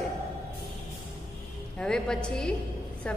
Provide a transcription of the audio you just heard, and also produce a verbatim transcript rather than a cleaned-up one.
હવે પછી.